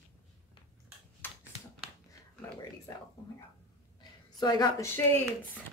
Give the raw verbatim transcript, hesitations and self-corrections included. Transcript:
So I'm gonna wear these out. Oh my god. So I got the shades.